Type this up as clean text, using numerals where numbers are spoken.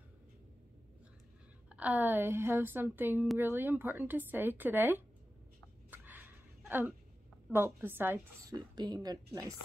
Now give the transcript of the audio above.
I have something really important to say today. Well, besides being a nice